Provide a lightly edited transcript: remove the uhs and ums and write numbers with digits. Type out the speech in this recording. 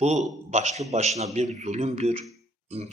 Bu başlı başına bir zulümdür.